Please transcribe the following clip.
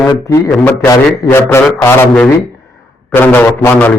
1886 April 6ஆம் தேதி பிறந்த உஸ்மான் அலி.